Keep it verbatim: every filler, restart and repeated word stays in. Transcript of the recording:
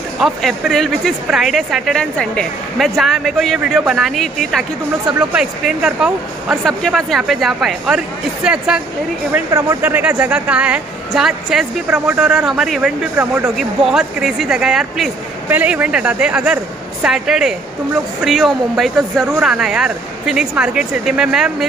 Of April, which is Friday, Saturday and Sunday. मैं जहाँ मेरे को ये वीडियो बनानी थी ताकि तुम लोग सब लोग को एक्सप्लेन कर पाऊँ और सबके पास यहाँ पे जा पाए। और इससे अच्छा मेरी इवेंट प्रमोट करने का जगह कहाँ है जहाँ चेस भी प्रमोट हो रहा है और हमारी इवेंट भी प्रमोट होगी। बहुत क्रेजी जगह है यार। प्लीज़ पहले इवेंट हटाते, अगर सैटरडे तुम लोग फ्री हो मुंबई तो ज़रूर आना यार Phoenix market city में। मैं।